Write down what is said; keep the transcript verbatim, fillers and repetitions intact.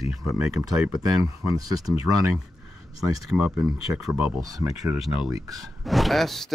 But make them tight. But then when the system's running, it's nice to come up and check for bubbles, make sure there's no leaks. Last